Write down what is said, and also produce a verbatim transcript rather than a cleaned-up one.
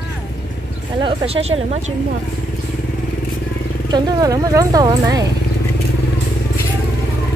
Alo, phải sai sai là mất chuyện mà. Chúng tôi là mất rong tàu mày.